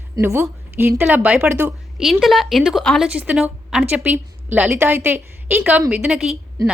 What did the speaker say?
నువ్వు ఇంతలా భయపడుతూ ఇంతలా ఎందుకు ఆలోచిస్తున్నావు అని చెప్పి లలిత అయితే ఇంకా మిథునకి.